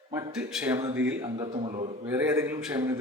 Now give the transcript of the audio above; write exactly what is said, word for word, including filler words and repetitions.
മറ്റ് ക്ഷേമനിധിയിൽ അംഗത്വമുള്ളവർ, വേറെ ഏതെങ്കിലും ക്ഷേമനിധി.